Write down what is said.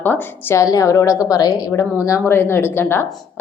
അപ്പോൾ ശാലിനി അവരോടൊക്കെ പറയും, ഇവിടെ മൂന്നാം മുറയൊന്നും എടുക്കണ്ട.